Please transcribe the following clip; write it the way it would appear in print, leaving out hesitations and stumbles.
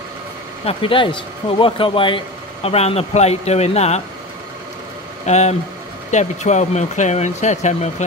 Happy days. We'll work our way around the plate doing that. There'll be 12mm clearance, there 10mm clearance.